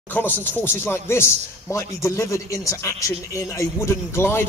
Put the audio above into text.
Reconnaissance forces like this might be delivered into action in a wooden glider.